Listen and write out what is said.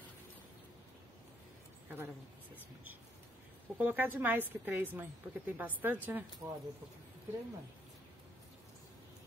Agora vamos fazer as manchas. Vou colocar de mais que 3, mãe, porque tem bastante, né? Pode, eu tô com 3, mãe.